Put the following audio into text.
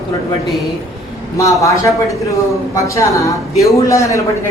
మా భాషా పండితులు పక్షాన దేవుళ్ళగా నిలబడిన.